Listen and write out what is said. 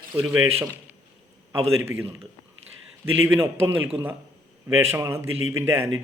ഒരു വേഷം അവതരിപ്പിക്കുന്നുണ്ട്. ദിലീപിനൊപ്പം നിൽക്കുന്ന വേഷമാണ് ദിലീപിന്റെ.